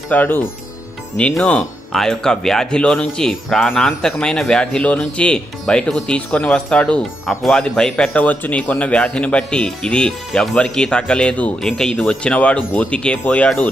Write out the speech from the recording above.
నిన్ను ఆ యొక్క వ్యాధిలో నుంచి, ప్రాణాంతకమైన వ్యాధిలో నుంచి బయటకు తీసుకొని వస్తాడు. అపవాది భయపెట్టవచ్చు నీకున్న వ్యాధిని బట్టి, ఇది ఎవ్వరికీ తగ్గలేదు, ఇంకా ఇది వచ్చినవాడు గోతికే పోయాడు.